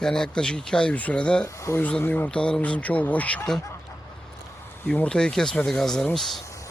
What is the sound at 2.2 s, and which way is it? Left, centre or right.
Speech, left.